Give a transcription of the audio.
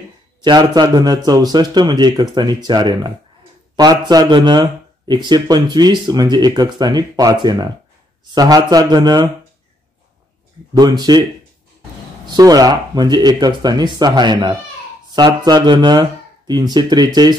4चा घन 64 म्हणजे एकक स्थानी 4 येणार. 5चा घन 125 म्हणजे एकक स्थानी 5 येणार. 6चा घन 216 म्हणजे एकक स्थानी 6 येणार. 7चा घन 343.